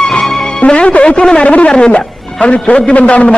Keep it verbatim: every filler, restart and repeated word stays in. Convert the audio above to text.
ഞാൻ ചോദിച്ചതിന് മറുപടി പറഞ്ഞില്ല. അതിന് ചോദ്യം എന്താണെന്ന്.